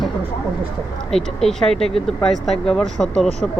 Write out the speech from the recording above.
1750 টাকা। এই শাড়িটা কিন্তু প্রাইস থাকবে আবার 1700।